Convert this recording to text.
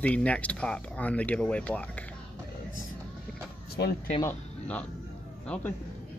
The next pop on the giveaway block. This one came out not, I don't think.